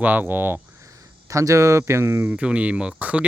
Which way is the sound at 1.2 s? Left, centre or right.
Right.